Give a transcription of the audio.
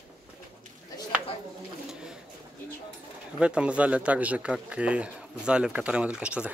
В этом зале, так же, как и в зале, в который мы только что заходили.